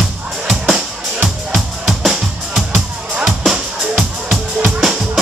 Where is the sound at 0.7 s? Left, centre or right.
Centre.